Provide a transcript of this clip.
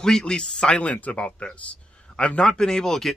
Completely silent about this. I've not been able to get